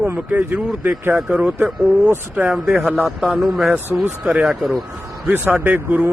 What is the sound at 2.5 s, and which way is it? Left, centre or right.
Speech, centre.